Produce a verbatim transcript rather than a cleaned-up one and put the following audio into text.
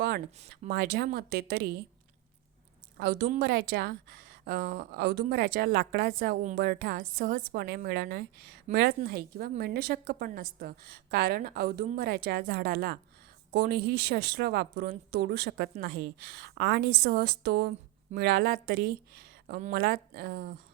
पण माझ्या मते तरी औदुंबराच्या औदुंबराच्या लाकडाचा उंबरठा सहजपणे मिळणे मिळत नाही किंवा मिळणं शक्य पण नसतं, कारण औदुंबराच्या झाडाला कोणीही शस्त्र वापरून तोडू शकत नाही आणि सहज तो मिळाला तरी मला.